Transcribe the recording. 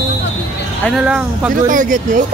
Ano lang, pag Sino target nyo?